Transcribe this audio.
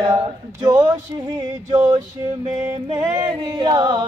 जोश ही जोश में मेरी।